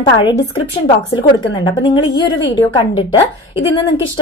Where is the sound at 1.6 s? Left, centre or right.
Centre.